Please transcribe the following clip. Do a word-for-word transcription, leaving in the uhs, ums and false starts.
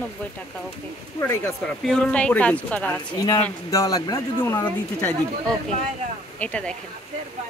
নব্বই টাকা। ওকে, পুরোটাই কাজ করা, পিওরের উপরে কিন্তু করা আছে। ইনার দেওয়া লাগবে না, যদি ওনারা দিতে চায় দিবে। ওকে, এটা দেখেন।